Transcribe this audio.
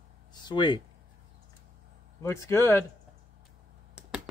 Sweet. Looks good.